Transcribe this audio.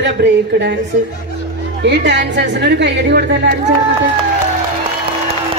Break dance. ഈ ഡാൻസേഴ്സിനൊരു കയ്യടി കൊടുത്ത എല്ലാരും ചേർന്നിട്ട്.